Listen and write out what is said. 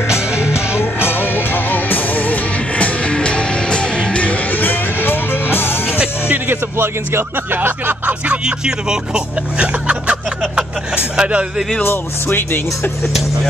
You need to get some plugins going. Yeah, I was gonna EQ the vocal. I know, they need a little sweetening. Yeah.